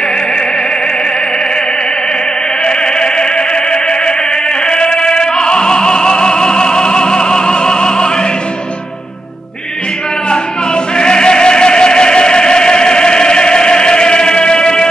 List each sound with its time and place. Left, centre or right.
2.6 s music: left
4.6 s opera: left
11.0 s a sound: left